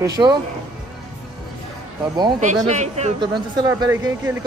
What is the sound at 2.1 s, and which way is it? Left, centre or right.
Speech, centre.